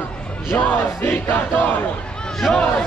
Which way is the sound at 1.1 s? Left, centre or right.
Left.